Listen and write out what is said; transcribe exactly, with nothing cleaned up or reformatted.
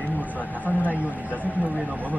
荷物は重ねないように座席の上のもの。